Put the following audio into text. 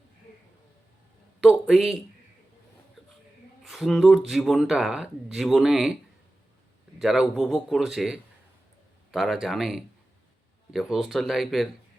তো এই সুন্দর জীবনটা জীবনে যারা উপভোগ করেছে তারা জানে যে হোস্টেল লাইফের।